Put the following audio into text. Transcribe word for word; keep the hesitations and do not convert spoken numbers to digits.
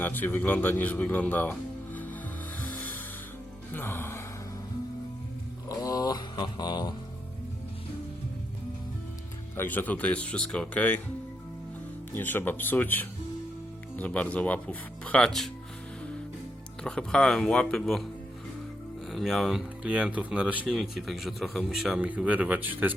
Inaczej wygląda, niż wyglądała. No. O, ho, ho. Także tutaj jest wszystko ok. Nie trzeba psuć. Za bardzo łapów pchać. Trochę pchałem łapy, bo miałem klientów na roślinki, także trochę musiałem ich wyrwać. To jest